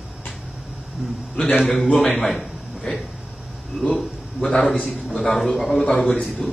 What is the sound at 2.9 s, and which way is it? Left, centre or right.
Speech, left.